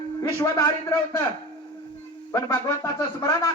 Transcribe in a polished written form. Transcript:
विश्व दारिद्र्य होतं, पण भगवंताचं स्मरण.